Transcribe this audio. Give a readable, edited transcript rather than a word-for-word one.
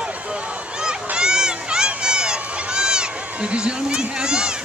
Ladies and gentlemen, we have